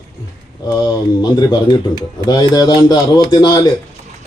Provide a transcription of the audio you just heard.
മന്ത്രി പറഞ്ഞിട്ടുണ്ട്. അതായത് ഏതാണ്ട് 64.